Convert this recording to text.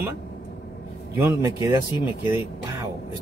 Yo me quedé así, me quedé, wow.